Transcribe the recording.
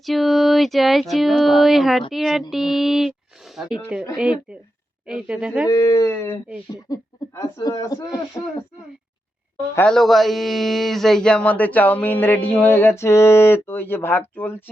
চুই চাই চুই হাঁটি হাঁটি। এই তো এই তো এই তো দেখো, এই তো। আসো আসো আসো আসো। হ্যালো গাইস, এই যে আমাদের চাউমিন রেডি হয়ে গেছে। তো এই যে ভাগ চলছে।